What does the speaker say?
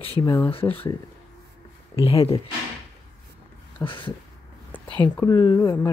داكشي ما واصلش للهدف، خاص الطحين كله يعمر.